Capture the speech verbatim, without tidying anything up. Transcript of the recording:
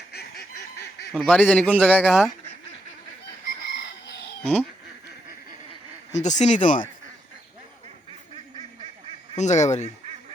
তোমার বাড়ি জানি কোন জায়গায় কাহা? হুম, আমি তো চিনি তোমার। কোন জায়গায় বাড়ি?